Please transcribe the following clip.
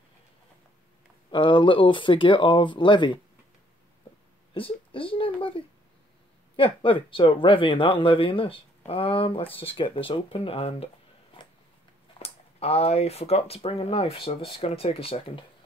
A little figure of Levy. Is his name Levy? Yeah, Levy. So Revy in that and Levy in this. Let's just get this open, and I forgot to bring a knife, so this is going to take a second.